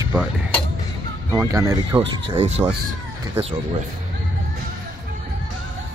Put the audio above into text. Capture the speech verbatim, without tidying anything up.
But I want to get on every coaster today, so let's get this over with.